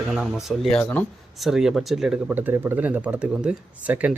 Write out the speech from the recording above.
நம்ம சொல்லி ஆகணும். சிறிய பட்ஜெட்டில் எடுக்கப்பட்ட திரைப்படத்தில் இந்த படத்துக்கு வந்து செகண்ட்.